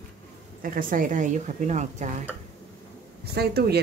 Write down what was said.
แต่ก็ใส่ได้อยู่ค่ะพี่น้องจ๋า ใส่ตู้เย็น